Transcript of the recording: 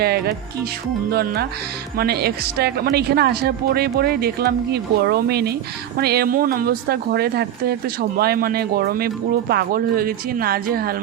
জায়গা কি সুন্দর না, মানে এক্সট্রা মানে এখানে আসার পরে পরেই দেখলাম কি গরমে নেই, মানে এমন অবস্থা ঘরে থাকতে থাকতে সবাই মানে গরমে পুরো পাগল হয়ে গেছি, নাজেহাল।